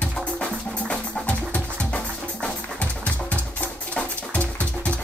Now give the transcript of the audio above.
(no speech)